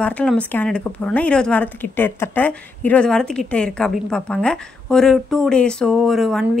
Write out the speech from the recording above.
வாரத்தில் நம்ம ஸ்கேன் எடுக்க போகிறோம்னா 20 வாரத்துக்கிட்ட தட்ட 20 வாரத்துக்கிட்ட இருக்குது அப்படின்னு பார்ப்பாங்க. ஒரு 2 டேஸோ ஒரு 1.